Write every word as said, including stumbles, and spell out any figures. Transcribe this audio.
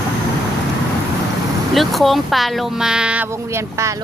หรือโค้งปาโลมา วงเวียนปาโล